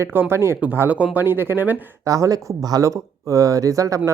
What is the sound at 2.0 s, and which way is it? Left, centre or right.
Speech, right.